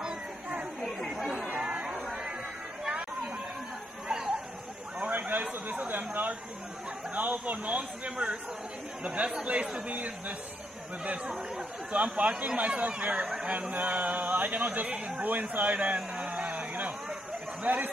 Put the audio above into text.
Alright guys, so this is Emerald Pool. Now for non-swimmers, the best place to be is this, with this. So I'm parking myself here, and I cannot just go inside and you know, it's very